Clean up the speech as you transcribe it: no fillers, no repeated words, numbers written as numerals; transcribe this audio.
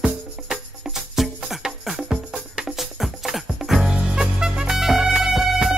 (no speech)